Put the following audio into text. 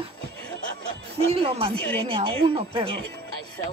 Sí lo mantiene a uno, pero.